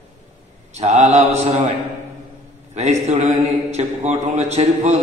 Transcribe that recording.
చాలా అవసరమే. క్రైస్తవుడు అని చెప్పుకోవటంలో సరిపోదు.